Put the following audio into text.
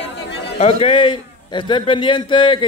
Ok, estén pendientes que